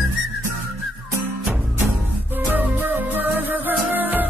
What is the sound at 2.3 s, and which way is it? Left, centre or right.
Music, right.